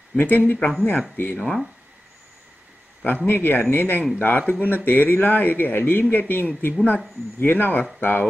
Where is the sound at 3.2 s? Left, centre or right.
Left.